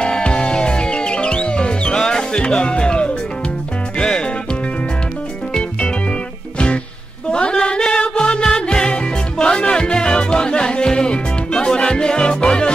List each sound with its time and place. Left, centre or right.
0.0 s music: left
7.2 s music: left